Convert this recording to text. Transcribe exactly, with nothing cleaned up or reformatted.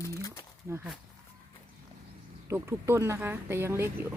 นะคะ ดกทุกต้นนะคะ แต่ยังเล็กอยู่